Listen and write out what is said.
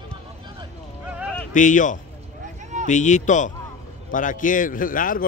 Pillo. Pillito. ¿Para quién? Largo.